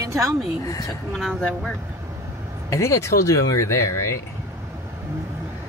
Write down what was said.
Didn't tell me. You took them when I was at work. I think I told you when we were there, right? Mm-hmm.